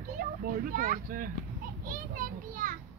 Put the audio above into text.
Boylu torte.